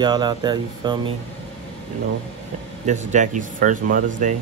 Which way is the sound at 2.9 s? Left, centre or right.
Right.